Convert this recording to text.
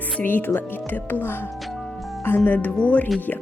Світла і тепла, а на дворі як.